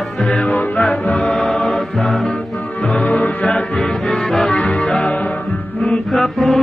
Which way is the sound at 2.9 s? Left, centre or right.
Left.